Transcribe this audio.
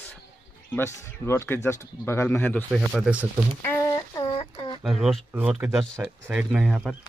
बस रोड के जस्ट बगल में है दोस्तों, यहाँ पर देख सकते हो, बस रोड के जस्ट साइड में है यहाँ पर।